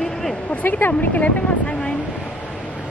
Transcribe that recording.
Horisehik ita hamriik iha leten mak sai mai ne'e.